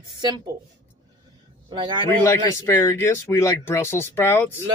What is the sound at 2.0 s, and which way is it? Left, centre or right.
Speech, centre.